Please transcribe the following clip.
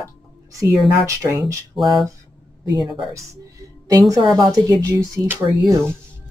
See, you're not strange. Love, the universe. Things are about to get juicy for you.